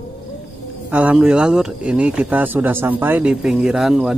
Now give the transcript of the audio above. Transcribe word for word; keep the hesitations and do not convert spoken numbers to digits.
Alhamdulillah lur, ini kita sudah sampai di pinggiran.